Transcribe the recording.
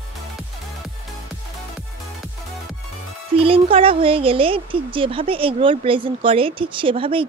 Feeling করা হয়ে গেলে ঠিক যেভাবে egg roll present করে ঠিক সেভাবেই।